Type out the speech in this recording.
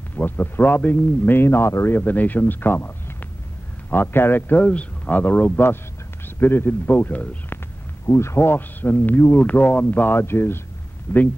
was the throbbing main artery of the nation's commerce. Our characters are the robust, spirited boaters whose horse and mule-drawn barges linked